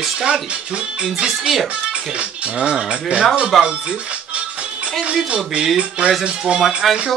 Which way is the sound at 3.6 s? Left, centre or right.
Right.